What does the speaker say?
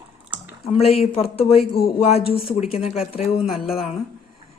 നമ്മൾ ഈ പുറത്ത് പോയി ഗുവാ ജ്യൂസ് കുടിക്കുന്നതൊക്കെ എത്രയോ നല്ലതാണ്.